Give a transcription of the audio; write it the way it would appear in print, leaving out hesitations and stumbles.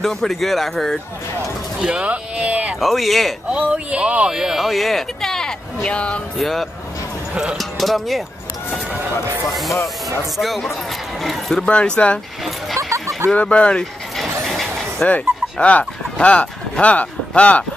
Doing pretty good, I heard. Yeah. Oh yeah. Oh yeah. Oh yeah. Oh yeah. Look at that. Yum. Yep. But yeah. About to fuck 'em up. Let's go. Do the Bernie, son. Do the Bernie. Hey. Ah, ha, ha, ha.